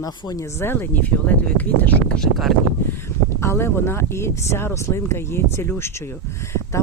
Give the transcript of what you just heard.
На фоні зелені фіолетові квіти шикарні. Але вона і вся рослинка є цілющою. Там.